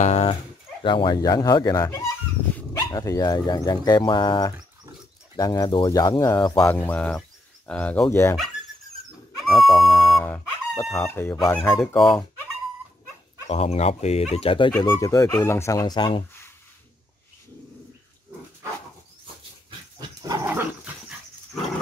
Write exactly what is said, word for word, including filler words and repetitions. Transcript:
À, ra ngoài giỡn hết kìa nè. Đó thì vàng, vàng kem đang đùa giỡn phần mà à, gấu vàng. Đó, còn à, Bích Hợp thì vàng hai đứa con, còn Hồng Ngọc thì, thì chạy tới chạy lui chạy tới tôi lăn xăng lăn xăng.